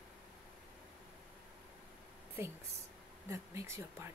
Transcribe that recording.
Things that makes you a part.